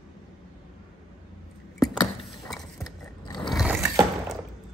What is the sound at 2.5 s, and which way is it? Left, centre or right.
Mechanisms, centre.